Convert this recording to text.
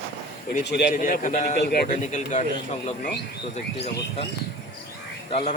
মিরপুর চিড়িয়াখানা, botanical garden. Botanical garden সংলগ্ন প্রজেক্টটির অবস্থান। তো আল্লাহর।